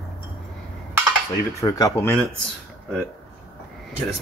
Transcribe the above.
Leave it for a couple minutes, let it get its